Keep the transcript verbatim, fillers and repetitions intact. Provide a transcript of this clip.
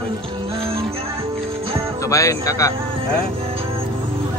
Cobain kakak. Eh?